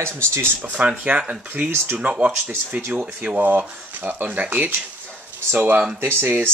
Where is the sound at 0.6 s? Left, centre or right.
Right.